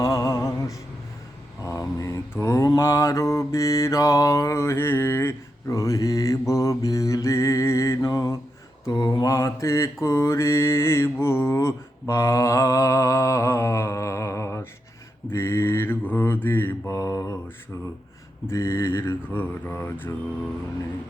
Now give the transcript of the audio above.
আমি তোমার বিরহে রহিব বিলীন, তোমাতে করিব বাস। দীর্ঘ দিবস দীর্ঘ রজনী।